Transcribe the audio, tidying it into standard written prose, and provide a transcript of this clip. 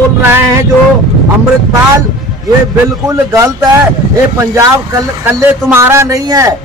बोल रहे हैं जो अमृतपाल, ये बिल्कुल गलत है। ये पंजाब कल्ले तुम्हारा नहीं है।